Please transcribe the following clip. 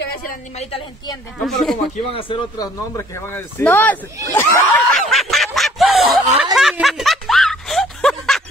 A ver si el animalita les entiende. No, pero como aquí van a hacer otros nombres que van a decir. No.